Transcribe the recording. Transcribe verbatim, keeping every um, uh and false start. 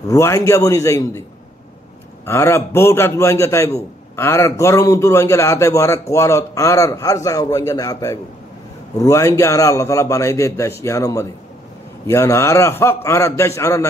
রোহিঙ্গা বনি যাইম দে। আর বউটাত রোহিঙ্গা তাইব, আর গরম উন্তু রোহিঙ্গা হাতাইব, আর কোয়ালত আর আর হার জায়গা রোহিঙ্গা না হাতাইব। রোহিঙ্গা আর আল্লাহ তালা বানাই দে দেশ ইয়ানোর মধ্যে, ইয়ান আর হক আর দেশ আর।